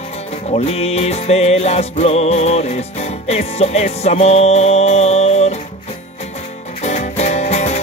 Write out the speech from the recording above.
Oliste las flores, eso es amor.